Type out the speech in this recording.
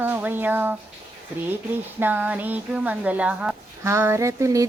రావయ్యా శ్రీకృష్ణ నీకు మంగళ హారతులి.